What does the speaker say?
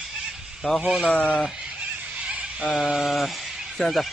然后呢，现在。